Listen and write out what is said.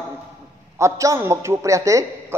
អត់ចង់មកជួបព្រះទេ។